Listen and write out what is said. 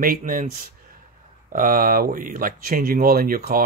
Maintenance, like changing oil in your car.